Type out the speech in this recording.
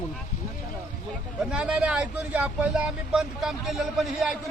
पण नाही नाही नाही, ऐकून घ्या. पहिलं आम्ही बंद काम केलेलं, पण हे ऐकून.